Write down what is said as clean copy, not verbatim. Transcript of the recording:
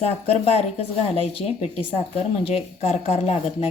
साखर बारीकच घालायची, पिठी साखर, म्हणजे कारकार लागत नाही.